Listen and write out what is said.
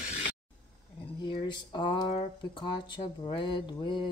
And here's our focaccia bread with